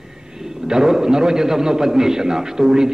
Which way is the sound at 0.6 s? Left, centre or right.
Centre.